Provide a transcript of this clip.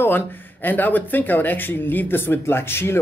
On. And I would think I would actually leave this with like Sheila.